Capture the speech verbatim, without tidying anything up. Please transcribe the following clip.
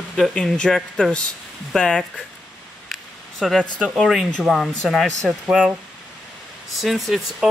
The injectors back. So that's the orange ones, and I said, well, since it's